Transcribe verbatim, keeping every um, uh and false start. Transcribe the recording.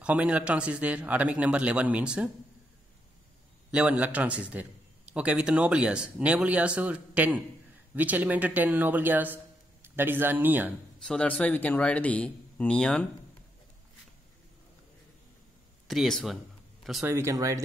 How many electrons is there? Atomic number eleven means eleven electrons is there. Okay, with noble gas, noble gas ten. Which element ten noble gas? That is a neon. So that's why we can write the neon three s one. That's why we can write.